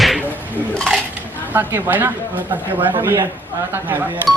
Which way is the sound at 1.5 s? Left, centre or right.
Right.